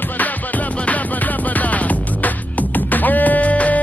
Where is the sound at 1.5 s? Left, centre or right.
Left.